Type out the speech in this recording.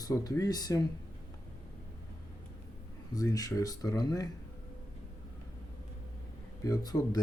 508. З іншої сторони 509.